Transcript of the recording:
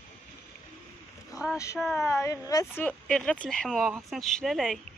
غاشا يغت الحمو تنشلالي.